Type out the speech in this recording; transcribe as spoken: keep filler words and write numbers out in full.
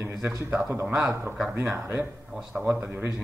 Esercitato da un altro cardinale, stavolta di origine